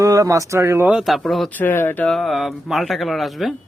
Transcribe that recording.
Master yellow, তারপরে হচ্ছে এটা মাল্টা কালার আসবে।